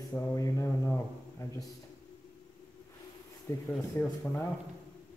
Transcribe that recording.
So you never know. I just stick to the seals for now.